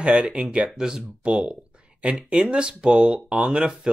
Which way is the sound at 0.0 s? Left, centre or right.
Right.